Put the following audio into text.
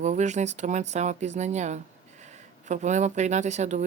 Дивовижний інструмент самопізнання. Пропонуємо приєднатися до.